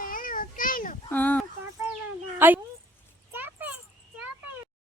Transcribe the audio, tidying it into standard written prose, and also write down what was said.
ஆ.